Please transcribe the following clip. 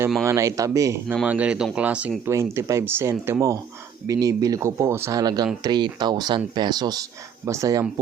Yung mga naitabi ng mga ganitong klaseng 25 centimo, binibili ko po sa halagang 3,000 pesos. Basta yan po.